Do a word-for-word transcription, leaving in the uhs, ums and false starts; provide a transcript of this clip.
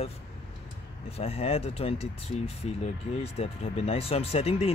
If I had a twenty-three feeler gauge, that would have been nice. So I'm setting the